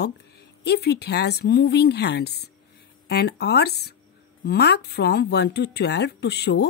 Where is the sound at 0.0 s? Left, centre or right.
Left.